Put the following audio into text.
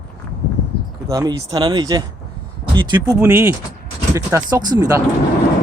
그 다음에 이스타나는 이제 이 뒷부분이 이렇게 다 썩습니다.